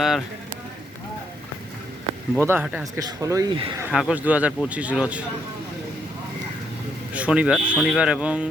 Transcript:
বোদাহাটে আজকে 16ই আগস্ট 2025 রোজ শনিবার এবং।